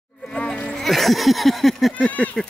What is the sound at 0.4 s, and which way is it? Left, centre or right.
Insect, centre.